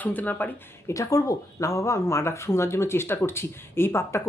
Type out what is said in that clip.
শুনতে না পারি, এটা করব না বাবা, আমি মা ডাক শোনার জন্য চেষ্টা করছি, এই পাপটা।